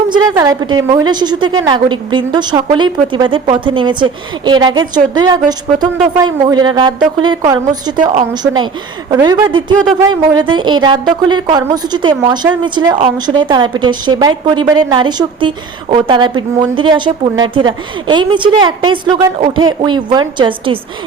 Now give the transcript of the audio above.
জেলার তারাপীঠের মহিলা, শিশু থেকে নাগরিক বৃন্দ সকলেই প্রতিবাদের পথে নেমেছে। এর আগে 14ই আগস্ট প্রথম দফায় মহিলারা রাত দখলের কর্মসূচিতে অংশ নেয়। রবিবার দ্বিতীয় দফায় মহিলাদের এই রাত দখলের কর্মসূচিতে মশাল মিছিলে অংশ নেয় তারাপীঠের সেবায়েত পরিবারের নারী শক্তি ও তারাপীঠ মন্দিরে আসা পুণ্যার্থীরা। এই মিছিলে একটাই স্লোগান ওঠে, "We want justice."